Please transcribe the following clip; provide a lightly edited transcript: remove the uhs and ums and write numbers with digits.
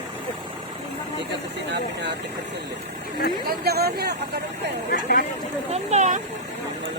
Hindi kasi sinabi ni Ate Priscil eh. Ganda ko siya, nakaganon pa eh. Saan ba?